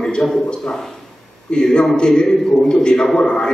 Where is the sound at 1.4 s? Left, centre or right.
Centre.